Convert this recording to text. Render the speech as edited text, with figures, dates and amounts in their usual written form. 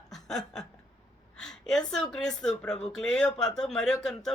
యేసు క్రీస్తు ప్రభు క్లేయోపాతో మరొకరితో.